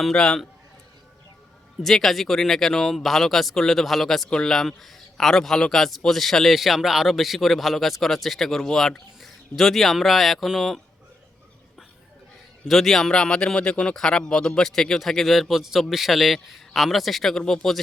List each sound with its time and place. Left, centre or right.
0.0 s speech: centre
1.8 s a man's voice: centre
12.6 s a man's voice: centre